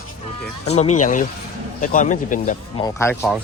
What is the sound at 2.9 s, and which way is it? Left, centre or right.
Speech, centre.